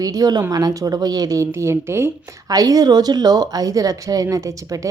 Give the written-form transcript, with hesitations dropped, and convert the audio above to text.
వీడియోలో మనం చూడబోయేది ఏంటి అంటే 5 రోజుల్లో 5 లక్షలైనా తెచ్చిపెట్టే.